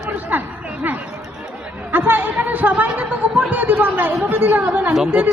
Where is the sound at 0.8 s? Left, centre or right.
Right.